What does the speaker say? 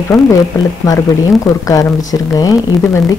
அப்புறம் வேப்பிலை மறுபடியும் கொறுக்க ஆரம்பிச்சிருக்கேன். இது வந்து